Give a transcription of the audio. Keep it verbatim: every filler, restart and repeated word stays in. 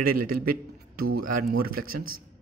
A little bit to add more reflections.